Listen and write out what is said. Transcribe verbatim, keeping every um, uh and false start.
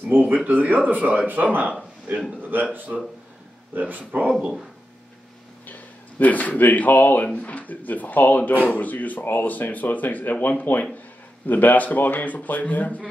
Move it to the other side somehow, and that's the, that's the problem. This, the hall and, the hall in Dover was used for all the same sort of things. At one point, the basketball games were played there.